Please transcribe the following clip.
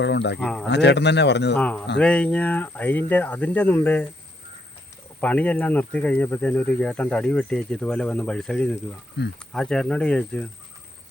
ഉണ്ടാക്കി. ആ ചേട്ടൻ തന്നെ പറഞ്ഞത്. അത് കഴിഞ്ഞ് അതിന്റെ മുമ്പേ പണിയെല്ലാം നിർത്തി കഴിഞ്ഞപ്പോഴത്തേനും ഒരു ചേട്ടൻ തടി വെട്ടി വെച്ച് ഇതുപോലെ വന്ന് വഴിസൈഡിൽ നിൽക്കുക. ആ ചേട്ടനോട് ചോദിച്ചു,